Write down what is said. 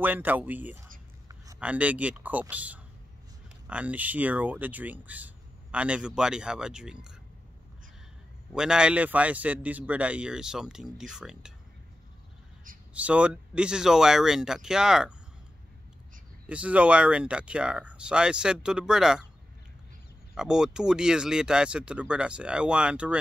Went away and they get cups and share out the drinks and everybody have a drink. When I left, I said, this brother here is something different. So this is how I rent a car. This is how I rent a car. So I said to the brother, about 2 days later, I said to the brother, I say, I want to rent.